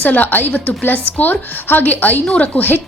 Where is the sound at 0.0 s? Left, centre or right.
Left.